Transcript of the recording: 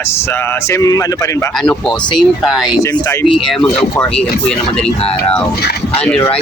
Same ano pa rin ba? Ano po, same time, Same time. 6 p.m. hanggang 4 a.m. po yan ng madaling araw. And